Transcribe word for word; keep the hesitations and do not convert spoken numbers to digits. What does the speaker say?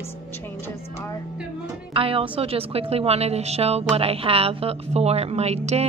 Changes are. Good morning. I also just quickly wanted to show what I have for my day.